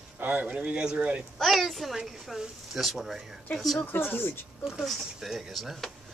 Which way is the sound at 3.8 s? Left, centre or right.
Left.